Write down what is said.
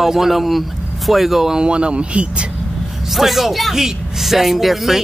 One of them Fuego and one of them Heat. Fuego, Heat. Same difference.